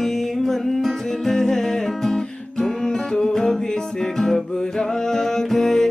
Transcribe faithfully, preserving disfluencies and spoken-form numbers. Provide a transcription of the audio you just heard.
मंजिल है, तुम तो अभी से घबरा गए।